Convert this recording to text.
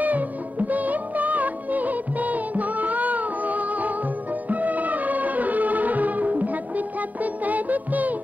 देता है पैगाम। धक धक करके।